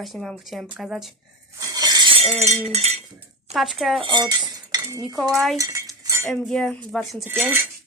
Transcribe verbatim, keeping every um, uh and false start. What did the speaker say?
Właśnie wam chciałem pokazać ym, paczkę od Mikołaj M G dwa tysiące pięć.